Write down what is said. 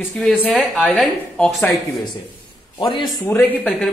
किसकी वजह से है? आयरन ऑक्साइड की वजह से। और ये सूर्य की परिक्रमा।